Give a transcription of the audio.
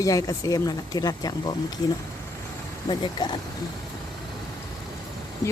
ใหญ่เกษมนั่นแหละที่รัดจังบอกเมื่อกี้เนาะ บรรยากาศ